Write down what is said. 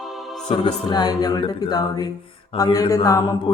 സ്വർഗസ്ഥനായ ഞങ്ങളുടെ പിതാവേ, അങ്ങയുടെ നാമം.